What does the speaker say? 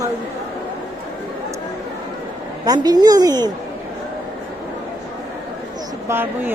Ben bilmiyor muyum? Şu barbunya.